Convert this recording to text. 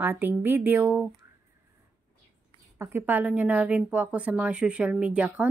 Ating video. Pakipollow nyo na rin po ako sa mga social media account.